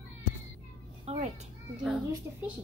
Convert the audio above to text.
Alright, we're gonna use the fishy.